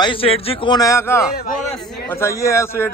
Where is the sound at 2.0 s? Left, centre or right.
Centre.